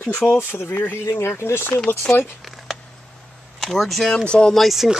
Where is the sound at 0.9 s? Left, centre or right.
Left.